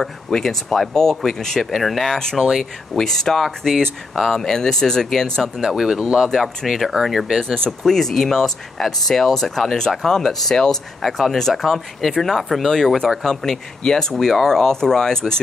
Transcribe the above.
We can supply bulk, we can ship internationally, we stock these, and this is again something that we would love the opportunity to earn your business. So please email us at sales@cloudninja.com. That's sales@cloudninja.com. And if you're not familiar with our company, yes, we are authorized with